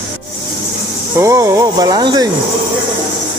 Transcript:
Oh, balancing.